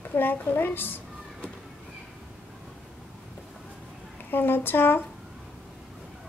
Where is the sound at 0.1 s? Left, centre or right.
Left.